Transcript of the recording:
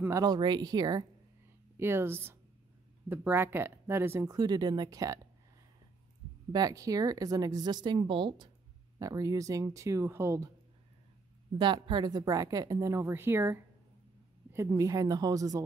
Metal right here is the bracket that is included in the kit. Back here is an existing bolt that we're using to hold that part of the bracket, and then over here, hidden behind the hose, is a